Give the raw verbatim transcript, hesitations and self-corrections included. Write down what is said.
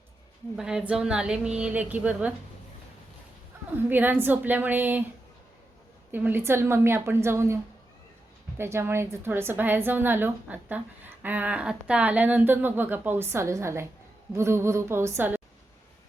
बाहेर जाऊन आले मी लेकीबरोबर. विरान झोपल्यामुळे ती म्हणली, चल मम्मी, आपण जाऊन येऊ. त्याच्यामुळे थोडंसं बाहेर जाऊन आलो. आत्ता आत्ता आल्यानंतर मग बघा पाऊस चालू झाला आहे, भुरू भुरू पाऊस चालू.